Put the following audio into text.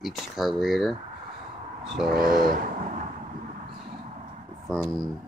Each carburetor. So from